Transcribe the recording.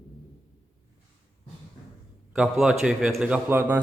Qapılar keyfiyyətli qapılardan.